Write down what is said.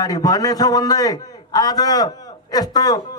अगाडि बढ्नेछौँ भन्दै आज यस्तो।